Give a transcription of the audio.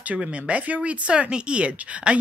To remember, if you reach certain age and